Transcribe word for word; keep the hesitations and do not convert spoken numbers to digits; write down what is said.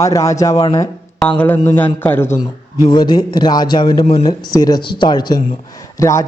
ആ രാജാവാണ് താങ്കളെന്നു ഞാൻ കരുതുന്നു. യുവതി രാജാവിന്റെ മുന്നിൽ ശിരസ്സു താഴ്ത്തി നിന്നു. രാജ.